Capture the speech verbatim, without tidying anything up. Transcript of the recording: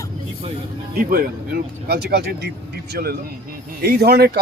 Deep হয়ে গেল, কালচে কালচে ডিপ ডিপ চলে এলো। এই ধরনের।